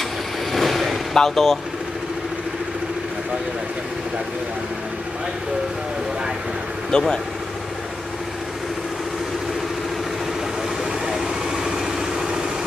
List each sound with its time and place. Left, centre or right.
0.5 s vehicle: centre
1.1 s speech: centre
6.9 s speech: centre
11.1 s vehicle: centre